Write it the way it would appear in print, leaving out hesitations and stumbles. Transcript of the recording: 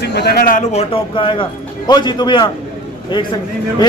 फतेहगढ़ आलू बहुत टॉप का आएगा। ओ जीतू भैया एक सेकंड।